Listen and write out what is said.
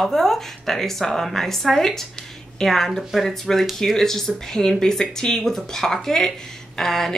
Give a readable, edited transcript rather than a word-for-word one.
Though that I saw on my site, but it's really cute. It's just a plain basic tee with a pocket, and